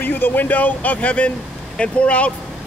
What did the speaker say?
You the window of heaven and pour out.